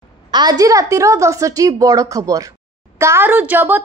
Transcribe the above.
ଆଜି ରାତିର 10ଟି ବଡ଼ ଖବର। କାରୁ ଜବତ।